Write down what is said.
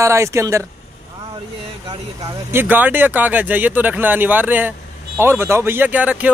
आ रहा है इसके अंदर? हाँ, और ये गाड़ी के कागज। ये गाड़ी का कागज है, ये तो रखना अनिवार्य है। और बताओ भैया क्या रखे हो?